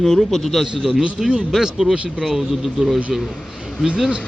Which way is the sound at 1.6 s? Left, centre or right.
Centre.